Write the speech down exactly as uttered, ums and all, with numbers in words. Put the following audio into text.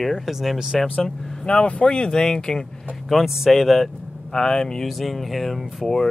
Here, his name is Samson. Now, before you think and go and say that I'm using him for